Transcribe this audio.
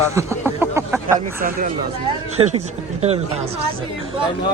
Termik santral lazım. Termik santral lazım size.